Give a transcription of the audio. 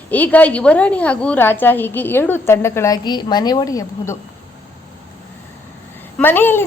ಈಗ ಯುವರಾಣಿ ಹಾಗೂ ರಾಜ ಹೀಗೆ ಎರಡು ತಂಡಗಳಾಗಿ ಮನೆ ಒಡೆಯಬಹುದು. ಮನೆಯಲ್ಲಿ.